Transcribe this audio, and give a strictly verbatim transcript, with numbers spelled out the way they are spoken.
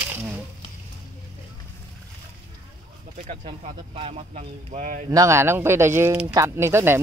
ដល់ពេលកាត់ច្រើនផ្លែទៅផ្លែមកឡើងវែង ហ្នឹងអាហ្នឹងពេលដែលយើងកាត់នេះទៅណែ។